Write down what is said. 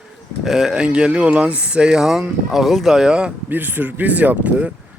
Engelli olan Seyhan Ağıldağ'a bir sürpriz yaptı.